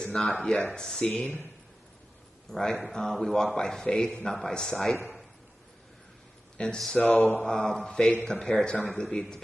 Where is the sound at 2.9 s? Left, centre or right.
Centre.